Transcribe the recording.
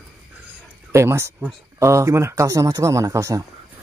Mas. Mas, gimana? Kaosnya Mas juga mana kaosnya?